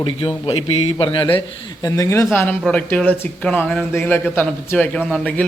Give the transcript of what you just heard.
കുടിക്കും. ഇപ്പോൾ ഈ പറഞ്ഞ പോലെ എന്തെങ്കിലും സാധനം പ്രൊഡക്റ്റുകൾ ചിക്കനോ അങ്ങനെ എന്തെങ്കിലുമൊക്കെ തണുപ്പിച്ച് വെക്കണം എന്നുണ്ടെങ്കിൽ.